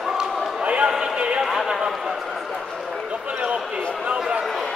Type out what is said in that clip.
A jazdite, jazdite, chlapci. Do plnej lopty, na obránku.